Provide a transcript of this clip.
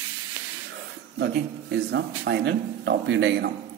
Okay, is the final top view diagram.